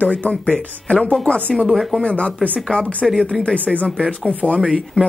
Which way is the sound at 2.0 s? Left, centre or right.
Left.